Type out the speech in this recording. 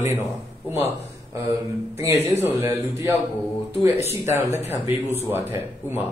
လင့်တော့ဥပမာအဲသူငယ်ချင်းဆိုရင်လည်းလူတစ်ယောက်ကိုသူ့ရဲ့အရှိတိုင်းကိုလက်ခံပေးဖို့ဆိုတာထက်ဥပမာ။